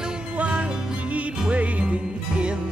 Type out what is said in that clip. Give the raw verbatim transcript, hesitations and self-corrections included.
The white wheat waving in.